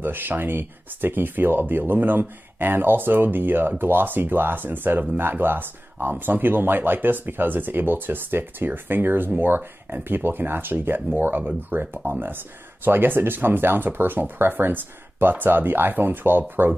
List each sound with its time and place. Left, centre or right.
0.0 s speech: right